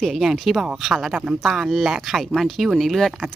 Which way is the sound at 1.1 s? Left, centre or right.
Right.